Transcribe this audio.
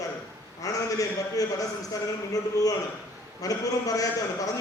ആണവ നിലയം മറ്റു പല സംസ്ഥാനങ്ങളും മുന്നോട്ട് പോവുകയാണ്. മനഃപൂർവ്വം പറയാത്തതാണ്. പറഞ്ഞു.